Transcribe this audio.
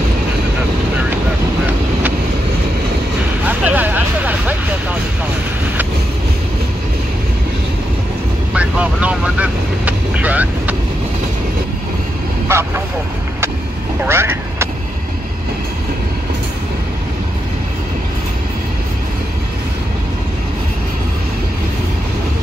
Do the necessaries after that. I still got a brake test on this car. Based off of normally do. That's right. About 4 more. All right.